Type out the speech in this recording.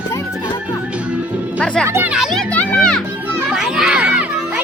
ಬರ್ಸ.